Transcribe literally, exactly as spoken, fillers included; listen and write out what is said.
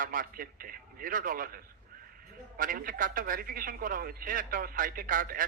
মার্চেন্টে zero ডলারের। মানে হচ্ছে কার্ডটা ভেরিফিকেশন করা হয়েছে, একটা সাইটে কার্ড।